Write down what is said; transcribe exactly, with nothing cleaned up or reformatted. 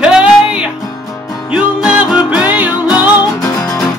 Hey, you'll never be alone.